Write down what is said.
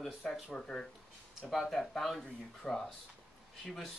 With a sex worker about that boundary you cross. She was